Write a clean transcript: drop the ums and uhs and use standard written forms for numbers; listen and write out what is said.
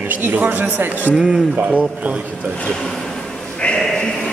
I kožne sedište. Klopa. Veliki taj trip.